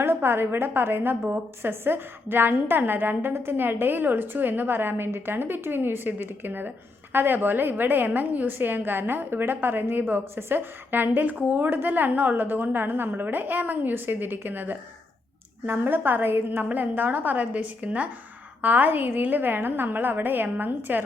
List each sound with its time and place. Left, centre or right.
0.0 s a woman's voice: right